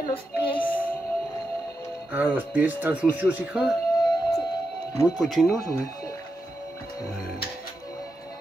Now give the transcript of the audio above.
Los pies. Ah, los pies están sucios, hija. Sí. Muy cochinos, ¿o qué? Sí.